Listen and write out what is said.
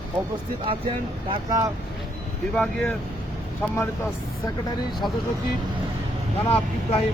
উপস্থিত আছেন ঢাকা বিভাগের সম্মানিত সেক্রেটারি সদস্য সচিব জনাব ইব্রাহিম।